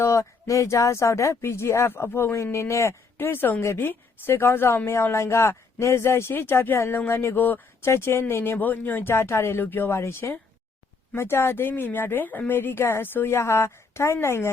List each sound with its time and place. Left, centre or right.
0.0 s speech: left
7.9 s speech: left